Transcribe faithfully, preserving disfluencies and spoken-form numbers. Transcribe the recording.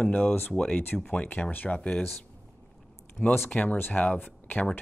Knows what a two-point camera strap is. Most cameras have camera